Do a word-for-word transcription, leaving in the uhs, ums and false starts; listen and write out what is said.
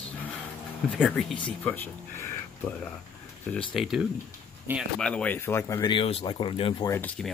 Very easy pushing. But, uh, so just stay tuned. And by the way, if you like my videos, like what I'm doing for you, just give me a